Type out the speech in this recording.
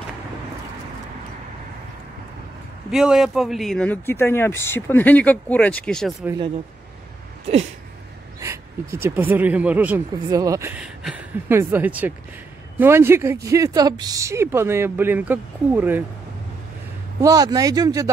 Белая павлина. Ну, какие-то они общипанные, они как курочки сейчас выглядят. Никите подарю, я мороженку взяла. Мой зайчик. Ну, они какие-то общипанные, блин, как куры. Ладно, идемте дальше.